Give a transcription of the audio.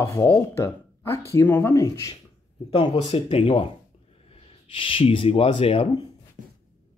Volta aqui novamente. Então, você tem, ó, x igual a zero.